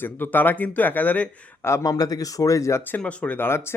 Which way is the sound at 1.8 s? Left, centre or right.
Left.